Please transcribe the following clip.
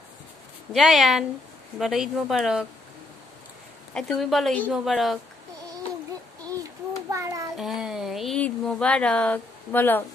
জায়ান বলো ঈদ মোবারক। আর তুমি বলো ঈদ মোবারক। হ্যাঁ, ঈদ মোবারক বলো।